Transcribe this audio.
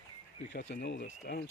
Because I know the